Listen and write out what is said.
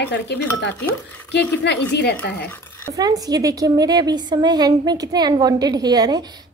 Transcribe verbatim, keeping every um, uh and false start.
करके भी बताती हूँ कि ये कितना इजी रहता है। तो फ्रेंड्स ये देखिए मेरे अभी इस समय हैंड में कितने अनवांटेड हेयर हैं।